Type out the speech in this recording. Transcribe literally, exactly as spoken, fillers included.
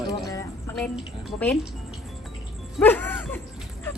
รวมเลยมักเล่นบ่เป็น